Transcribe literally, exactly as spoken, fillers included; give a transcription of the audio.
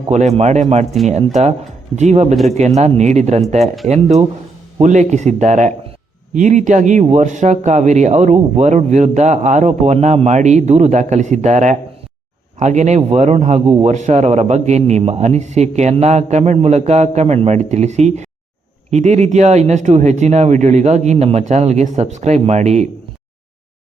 ಕೊಲೆ ಮಾಡೇ ಮಾಡ್ತೀನಿ ಅಂತ ಜೀವ ಬೆದರಿಕೆಯನ್ನ ನೀಡಿದ್ರಂತೆ ಎಂದು ಉಲ್ಲೇಖಿಸಿದ್ದಾರೆ. ಈ ರೀತಿಯಾಗಿ ವರ್ಷ ಕಾವೇರಿ ಅವರು ವರುಣ್ ವಿರುದ್ಧ ಆರೋಪವನ್ನ ಮಾಡಿ ದೂರು ದಾಖಲಿಸಿದ್ದಾರೆ. ಹಾಗೆಯೇ ವರುಣ್ ಹಾಗೂ ವರ್ಷಾರವರ ಬಗ್ಗೆ ನಿಮ್ಮ ಅನಿಸಿಕೆಯನ್ನ ಕಮೆಂಟ್ ಮೂಲಕ ಕಮೆಂಟ್ ಮಾಡಿ ತಿಳಿಸಿ. ಇದೇ ರೀತಿಯ ಇನ್ನಷ್ಟು ಹೆಚ್ಚಿನ ವಿಡಿಯೋಗಳಿಗಾಗಿ ನಮ್ಮ ಚಾನಲ್ಗೆ ಸಬ್ಸ್ಕ್ರೈಬ್ ಮಾಡಿ.